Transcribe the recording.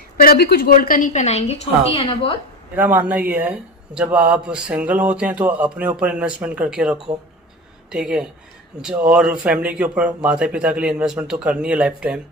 पर अभी कुछ गोल्ड का नहीं पहनाएंगे, छोटी है ना बहुत। मेरा मानना ये है, जब आप सिंगल होते हैं तो अपने ऊपर इन्वेस्टमेंट करके रखो, ठीक है, और फैमिली के ऊपर, माता पिता के लिए इन्वेस्टमेंट तो करनी है लाइफ टाइम।